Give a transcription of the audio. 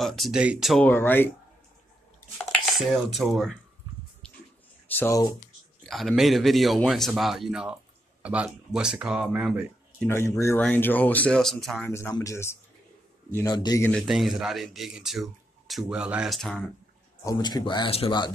Up to date tour, right? Cell tour. So I made a video once about, you know, about what's it called, man. But, you know, you rearrange your whole cell sometimes, and I'ma just, you know, dig into things that I didn't dig into too well last time. A whole bunch of people asked me about